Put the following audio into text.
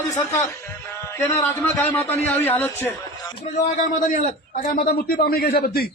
સરકાર, તેના રાજમાં ગાય માતાની આવી હાલત છે. મિત્રો, જો આ ગાય માતાની હાલત, આ ગાય માતા મૃત્યુ પામી ગઈ છે બધી.